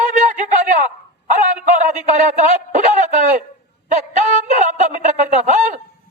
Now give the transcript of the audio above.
या ठिकाणी हरामखोर अधिकाऱ्याचं आहे, पुढाऱ्याचं आहे. ते काम जर आमचा मित्र करीत असेल.